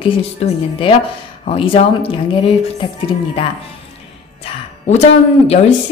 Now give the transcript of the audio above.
느끼실 수도 있는데요. 이 점 양해를 부탁드립니다. 자, 오전 10시.